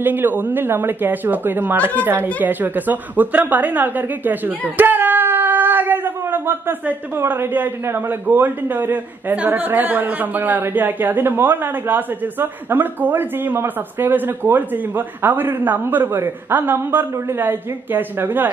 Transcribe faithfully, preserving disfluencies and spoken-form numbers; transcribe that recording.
ഇല്ലെങ്കിൽ ഒന്നിൽ നമ്മൾ ക്യാഷ് വെക്കും. ഇത് മടക്കിയിട്ടാണ് ഈ ക്യാഷ് വെക്കുക. സോ ഉത്തരം പറയുന്ന ആൾക്കാർക്ക് ക്യാഷ് കിട്ടും. ടാരാ! Guys, അപ്പൊ ഇവിടെ മൊത്തം സെറ്റപ്പ് ഇവിടെ റെഡി ആയിട്ടുണ്ട്. നമ്മൾ ഗോൾഡിന്റെ ഒരു എന്താ പറയുക ട്രേ പോലുള്ള സംഭവങ്ങളാണ് റെഡി ആക്കി. അതിന്റെ മുകളിലാണ് ഗ്ലാസ് വെച്ചത്. സോ നമ്മൾ കോൾ ചെയ്യുമ്പോൾ, നമ്മുടെ സബ്സ്ക്രൈബേഴ്സിന് കോൾ ചെയ്യുമ്പോൾ അവരൊരു നമ്പർ പറയും. ആ നമ്പറിന്റെ ഉള്ളിലായിരിക്കും ക്യാഷ് ഉണ്ടാവും. കുഞ്ഞാ.